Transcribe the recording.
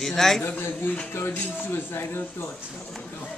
Life. Drug abuse encouraging suicidal thoughts.